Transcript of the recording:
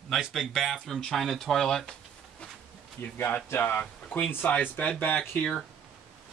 Nice big bathroom, china toilet. You've got a queen size bed back here.